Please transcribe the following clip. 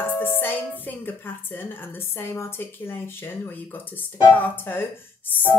That's the same finger pattern and the same articulation where you've got a staccato,